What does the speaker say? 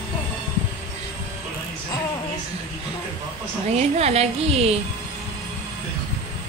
Nangis lah lagi.